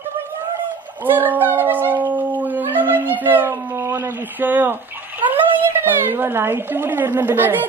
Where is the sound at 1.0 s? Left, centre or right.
Right.